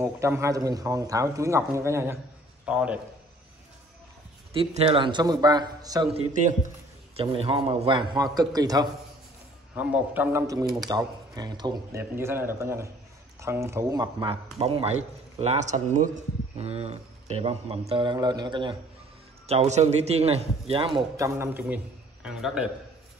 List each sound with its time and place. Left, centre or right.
0.0 s a man's voice: centre
4.6 s a man's voice: centre
6.3 s a man's voice: right; by 22.7 s centre